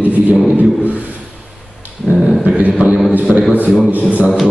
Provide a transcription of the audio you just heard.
Identifichiamo di più, perché se parliamo di sperequazioni senz'altro.